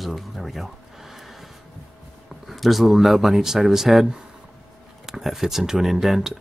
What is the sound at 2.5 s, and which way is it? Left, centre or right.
Speech, centre.